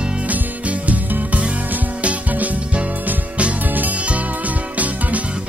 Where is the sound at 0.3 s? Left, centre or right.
Right.